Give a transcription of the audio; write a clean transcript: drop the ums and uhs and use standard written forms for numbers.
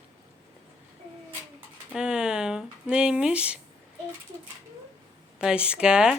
Ha, neymiş? Başka?